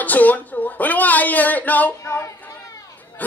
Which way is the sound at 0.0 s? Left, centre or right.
Left.